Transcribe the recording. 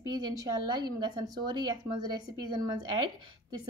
اِنشاء اللہ یِم گژھن سورُے یَتھ منٛز ریسِپیٖزَن منٛز ایڈ۔ تہٕ۔